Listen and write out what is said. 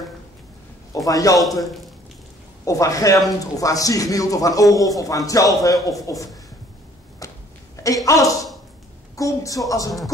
Of aan Jelte. Of aan Germoed, of aan Signild, of aan Olof, of aan Tjalve, of... Hey, alles komt zoals het